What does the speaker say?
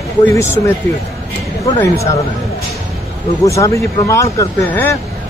कोई विश्व में तीर्थ तो नैमिषारण्य है। तो गोस्वामी जी प्रमाण करते हैं।